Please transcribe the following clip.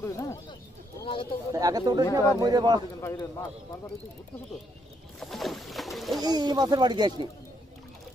আগে তো উঠেছি, আবার মরে এই মাছের বাড়ি গেছি।